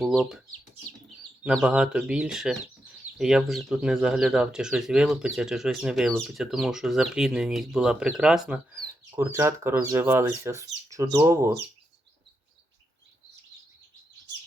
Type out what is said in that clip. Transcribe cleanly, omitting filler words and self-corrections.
Було б набагато більше. Я б вже тут не заглядав, чи щось вилупиться, чи щось не вилупиться, тому що заплідненість була прекрасна, курчатка розвивалися чудово.